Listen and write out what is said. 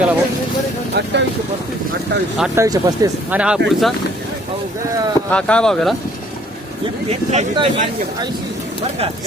गेला भाऊ? 2835. 2835. आणि हा पुढचा, हा काय भाव गेला?